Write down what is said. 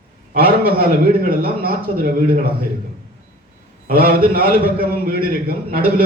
ஆரம்பகால வீடுகள் எல்லாம் நாற்சதுர வீடுகளாக இருக்கும். அதாவது நாலு பக்கமும் வீடு இருக்கும், நடுவில்.